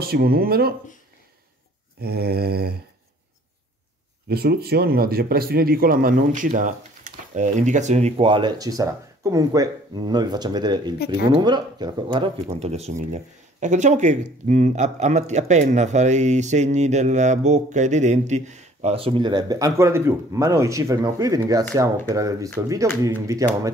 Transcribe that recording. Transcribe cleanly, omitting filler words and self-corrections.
Prossimo numero, le soluzioni, no, dice presto in edicola, ma non ci dà indicazione di quale ci sarà. Comunque noi vi facciamo vedere il primo numero, che guarda qui quanto gli assomiglia. Ecco, diciamo che a penna fare i segni della bocca e dei denti assomiglierebbe ancora di più. Ma noi ci fermiamo qui, vi ringraziamo per aver visto il video, vi invitiamo a mettere